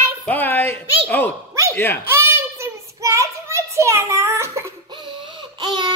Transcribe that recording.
Bye. Wait, oh, wait. Yeah. And subscribe to my channel. And.